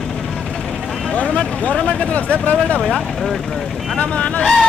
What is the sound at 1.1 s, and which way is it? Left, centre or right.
Vehicle, left.